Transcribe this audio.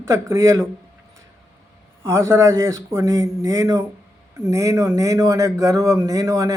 క్రియలు ఆసరా చేసుకొని నేను నేను నేను అనే గర్వం, నేను అనే.